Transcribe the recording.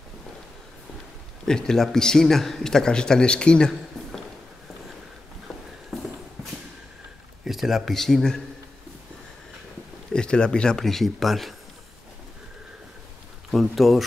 Esta es la piscina, esta casa está en la esquina. Esta es la piscina. Esta es la pieza principal, con todo.